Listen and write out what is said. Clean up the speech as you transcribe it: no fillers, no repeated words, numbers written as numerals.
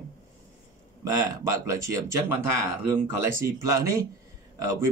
បាទ បើកផ្លូវឈាម។ អញ្ចឹងបានថារឿង Cholesterol Plus នេះវា